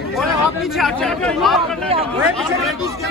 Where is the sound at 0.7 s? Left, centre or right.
Centre.